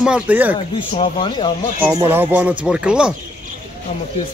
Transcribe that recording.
مالطي ياك؟ bichon هافاني هما. هما الهافانا تبارك الله. هما.